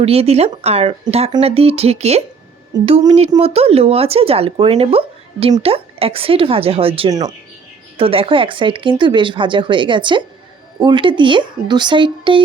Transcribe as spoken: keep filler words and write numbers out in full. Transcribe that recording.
ছড়িয়ে দিলাম আর ঢাকনা দিয়ে ঢেকে দু মিনিট মতো লো আঁচে জাল করে নেব ডিমটা এক সাইড ভাজা হওয়ার জন্য। তো দেখো, এক সাইড কিন্তু বেশ ভাজা হয়ে গেছে। উল্টে দিয়ে দু সাইডটাই।